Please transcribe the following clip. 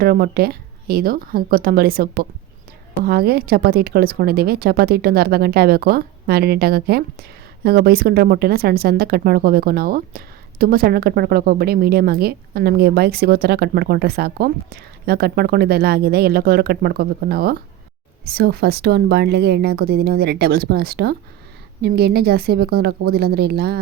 ಮೊಟ್ಟೆ ಇದು, ಹಾಗೆ ಕೊತ್ತಂಬರಿ ಸೊಪ್ಪು, ಹಾಗೆ ಚಪಾತಿ ಹಿಟ್ಟು ಕಳಿಸ್ಕೊಂಡಿದ್ದೀವಿ. ಚಪಾತಿ ಹಿಟ್ಟು ಒಂದು ಅರ್ಧ ಗಂಟೆ ಆಗಬೇಕು ಮ್ಯಾರಿನೇಟ್ ಆಗೋಕ್ಕೆ. ಆಗ ಬೇಯಿಸ್ಕೊಂಡಿರೋ ಮೊಟ್ಟೆನ ಸಣ್ಣ ಸಣ್ಣ ಕಟ್ ಮಾಡ್ಕೋಬೇಕು ನಾವು. ತುಂಬ ಸಣ್ಣ ಕಟ್ ಮಾಡ್ಕೊಳಕ್ಕೆ ಹೋಗ್ಬೇಡಿ, ಮೀಡಿಯಮ್ ಆಗಿ ನಮಗೆ ಬಾಯಿಗೆ ಸಿಗೋ ಥರ ಕಟ್ ಮಾಡ್ಕೊಂಡ್ರೆ ಸಾಕು. ಇವಾಗ ಕಟ್ ಮಾಡ್ಕೊಂಡಿದ್ದೆಲ್ಲ ಆಗಿದೆ. Yellow colour cut ಮಾಡ್ಕೋಬೇಕು ನಾವು. ಸೊ ಫಸ್ಟು ಒಂದು ಬಾಣಲೆಗೆ ಎಣ್ಣೆ ಹಾಕೋತಿದ್ದೀನಿ, ಒಂದು 2 ಟೇಬಲ್ ಸ್ಪೂನ್ ಅಷ್ಟು. ನಿಮಗೆ ಎಣ್ಣೆ ಜಾಸ್ತಿ ಬೇಕು ಅಂದ್ರೆ ಹಾಕೋಬೋದು, ಇಲ್ಲಾಂದರೆ ಇಲ್ಲ.